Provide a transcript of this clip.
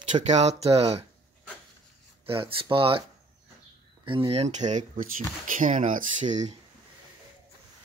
Took out that spot in the intake, which you cannot see.